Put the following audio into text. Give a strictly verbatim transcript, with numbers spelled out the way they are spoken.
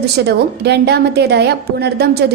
ചതുശതവും രണ്ടാമത്തേതായ Punartham.